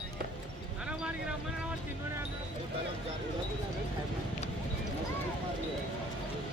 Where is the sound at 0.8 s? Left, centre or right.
Centre.